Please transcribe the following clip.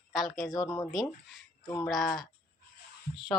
কালকে জন্মদিন, তোমরা।